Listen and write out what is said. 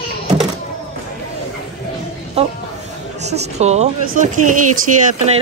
Oh, this is cool. I was looking ET up and I